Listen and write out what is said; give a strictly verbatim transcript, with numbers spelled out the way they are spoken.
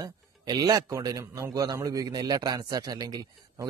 എല്ലാ അക്കൗണ്ടിനും നമുക്ക് നമ്മൾ ഉപയോഗിക്കുന്ന എല്ലാ ട്രാൻസാക്ഷൻ അല്ലെങ്കിൽ നമുക്ക്.